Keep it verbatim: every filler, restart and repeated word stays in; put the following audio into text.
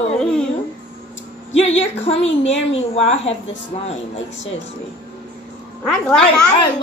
Over you. You're you're coming near me while I have this line. Like seriously. I'm glad I All right, all right.